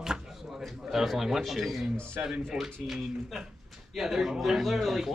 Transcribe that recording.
That was only one shoe. 7, 14. Yeah, they're literally.